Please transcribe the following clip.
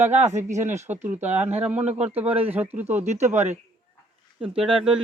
লাগা আছে পিছনে শত্রুতা, এখন এরা মনে করতে পারে যে শত্রুতাও দিতে পারে, কিন্তু এটা একটা।